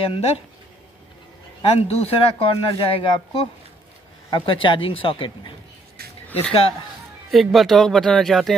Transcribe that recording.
अंदर, एंड दूसरा कॉर्नर जाएगा आपको आपका चार्जिंग सॉकेट में। इसका एक बात और बताना चाहते हैं।